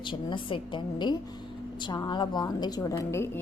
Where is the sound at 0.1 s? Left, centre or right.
Left.